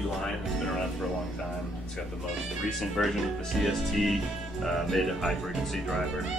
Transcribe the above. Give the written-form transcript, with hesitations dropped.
Line. It's been around for a long time. It's got the most recent version of the CST mid and high frequency driver.